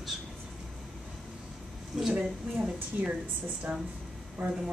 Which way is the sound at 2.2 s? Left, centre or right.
Centre.